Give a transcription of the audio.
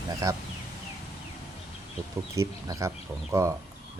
นะครับ ทุกๆคลิปนะครับ ผมก็